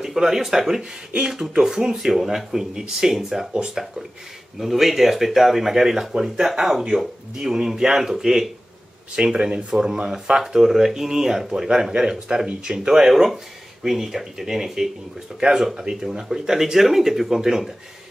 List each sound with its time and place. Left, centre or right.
0.0 s speech: centre